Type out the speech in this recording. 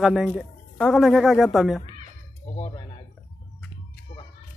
Kanenge. Kanenge kaketamia.